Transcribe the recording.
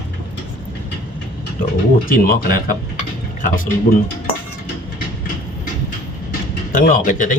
โอ้โห จิ้นเหมาะขนาดครับ ขาวสมบูรณ์ ตังนอกก็จะได้